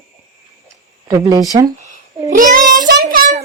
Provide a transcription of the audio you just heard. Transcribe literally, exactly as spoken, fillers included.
Revelation. Revelation.